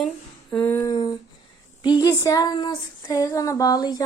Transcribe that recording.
Bilgisayarı nasıl televizyona bağlayacağım.